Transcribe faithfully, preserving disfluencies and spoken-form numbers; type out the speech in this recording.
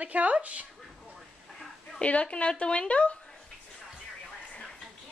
The couch? Are you looking out the window?